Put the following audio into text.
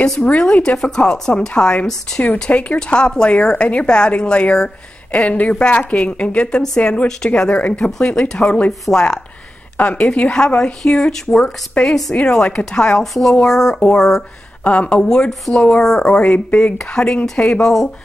It's really difficult sometimes to take your top layer and your batting layer and your backing and get them sandwiched together and completely, totally flat. If you have a huge workspace, you know, like a tile floor or a wood floor or a big cutting table,